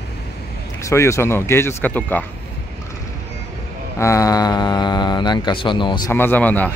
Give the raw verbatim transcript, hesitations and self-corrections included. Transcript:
そういうその芸術家とか、あーなんかそのさまざまな。